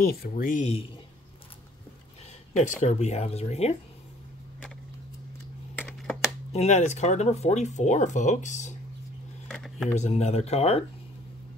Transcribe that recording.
3. Next card we have is right here. And that is card number 44, folks. Here's another card.